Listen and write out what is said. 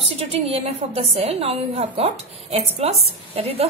Substituting EMF of the cell, now you have got H plus, that is the